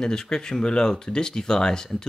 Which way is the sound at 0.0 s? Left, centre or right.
Centre.